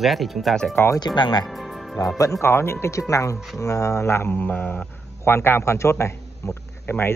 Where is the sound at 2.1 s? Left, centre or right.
Left.